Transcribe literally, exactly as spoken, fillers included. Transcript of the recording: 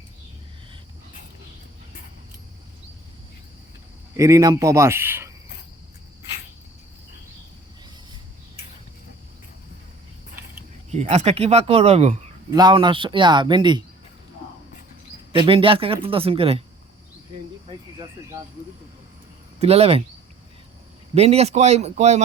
এরই নাম প্রবাস। কি আজকে কি বা করব? লাউ না ইয়া ভেন্ডি? তে ভেন্ডি আজকে তুলতেছেন করে? তুলে নেবেন ভেন্ডি গাছ কয় কয়?